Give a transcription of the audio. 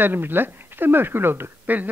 İşlerimizle işte meşgul olduk. Belli.